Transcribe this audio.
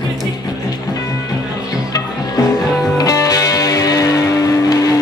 (no speech)